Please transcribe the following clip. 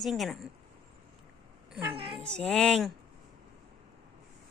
Gising ka na. Gising.